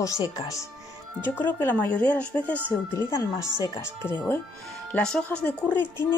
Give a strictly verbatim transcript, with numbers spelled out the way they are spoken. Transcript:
O secas. Yo creo que la mayoría de las veces se utilizan más secas, creo, ¿eh? Las hojas de curry tienen